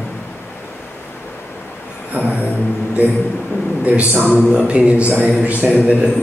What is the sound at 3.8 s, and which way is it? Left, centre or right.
A man's voice, right.